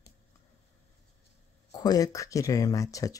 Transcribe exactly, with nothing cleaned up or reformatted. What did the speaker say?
코의 크기를 맞춰주고.